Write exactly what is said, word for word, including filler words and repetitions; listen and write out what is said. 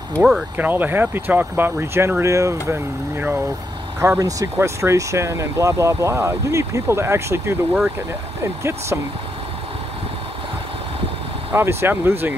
Work and all the happy talk about regenerative and, you know, carbon sequestration and blah, blah, blah. You need people to actually do the work and, and get some. Obviously, I'm losing.